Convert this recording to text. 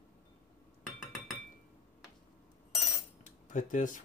Put this